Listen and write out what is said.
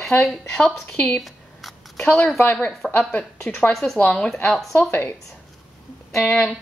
Helps keep color vibrant for up to twice as long without sulfates. And